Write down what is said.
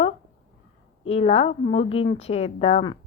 ఇలా ముగించేద్దాం.